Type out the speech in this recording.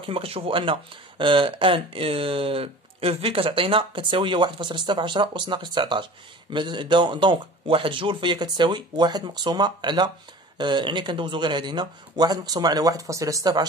كما كتشوفوا ان n eV كتعطينا كتساوي هي 1.6 في 10 أس ناقص 19. Donc 1 جول فهي كتساوي واحد مقسومة على، يعني كندوزو غير هذه هنا، واحد مقسومة على 1.6 في.